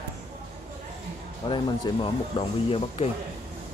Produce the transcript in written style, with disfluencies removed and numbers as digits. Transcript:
Ở đây mình sẽ mở một đoạn video bất kỳ.